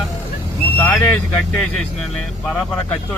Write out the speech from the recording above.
నువ్వు తాడేసి కట్టేసేసిన పరపర కత్తి.